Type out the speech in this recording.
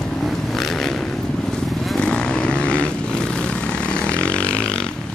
(no speech)